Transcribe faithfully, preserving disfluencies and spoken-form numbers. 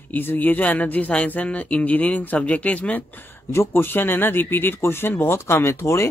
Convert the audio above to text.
इस ये जो energy science and engineering subject है, इसमें जो क्वेश्चन है ना, रिपीटेड क्वेश्चन बहुत कम है, थोड़े।